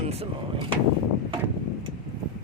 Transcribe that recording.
ซะหน่อย